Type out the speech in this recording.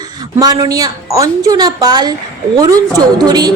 মাননীয়া অঞ্জনা পাল, অরুণ চৌধুরী।